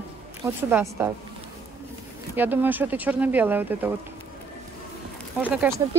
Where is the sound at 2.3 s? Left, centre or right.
Centre.